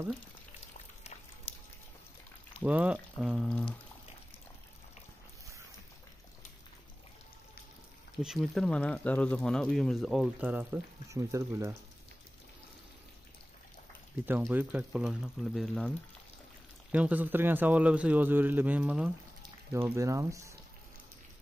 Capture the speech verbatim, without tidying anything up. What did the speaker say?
Va uch metr mana darvozaxona uyimizni old tarafi uch metr bo'ladi. Beton qo'yib, как положено qilib beriladi. Kim qiziqtirgan savollar bo'lsa yozaveringlar, bemalol javob beramiz.